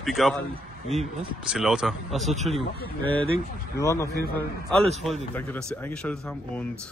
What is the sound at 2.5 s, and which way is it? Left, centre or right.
Speech, centre.